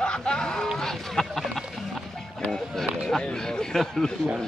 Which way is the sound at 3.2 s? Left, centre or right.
Centre.